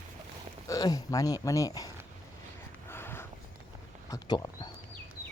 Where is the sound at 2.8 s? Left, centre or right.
Centre.